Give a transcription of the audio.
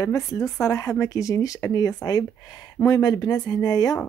زعما سلو الصراحة ما كيجينيش انايا صعيب. المهم البنات هنايا.